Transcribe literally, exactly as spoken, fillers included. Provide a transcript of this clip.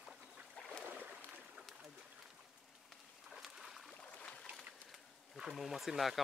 যাতে মৌমাছি না।